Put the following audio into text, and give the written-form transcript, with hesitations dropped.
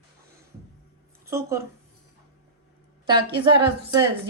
Цукор. Так, і зараз все.